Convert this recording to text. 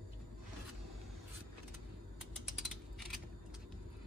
(no speech)